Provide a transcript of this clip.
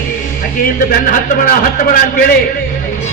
ಆಕೆಯಿಂದ ಬೆನ್ನ ಹತ್ತಬೇಡ ಹತ್ತಬೇಡ ಅಂತೇಳಿ.